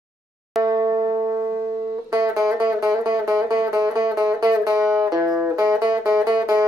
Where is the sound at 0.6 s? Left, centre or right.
Right.